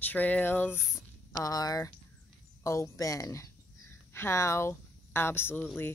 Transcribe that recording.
Trails are open. How absolutely